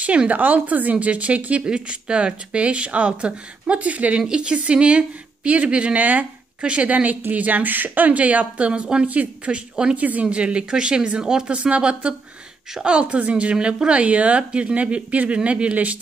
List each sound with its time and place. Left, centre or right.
0.0 s speech: right
4.3 s speech: centre
9.1 s speech: right
10.2 s speech: right